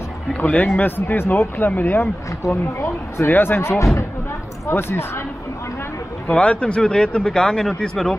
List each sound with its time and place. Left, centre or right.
0.4 s speech: centre
0.7 s speech: left
2.4 s speech: left
3.3 s speech: left
6.3 s speech: centre